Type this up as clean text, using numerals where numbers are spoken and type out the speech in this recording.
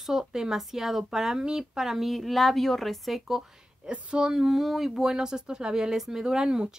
Demasiado. Para mí, para mi labio reseco, son muy buenos estos labiales, me duran muchísimo.